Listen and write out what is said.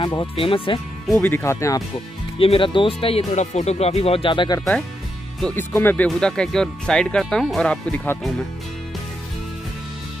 बहुत फेमस है, वो भी दिखाते हैं आपको। ये मेरा दोस्त है, ये थोड़ा फोटोग्राफी बहुत ज़्यादा करता है, तो इसको मैं बेहुदा कह के और साइड करता हूँ और आपको दिखाता हूँ मैं।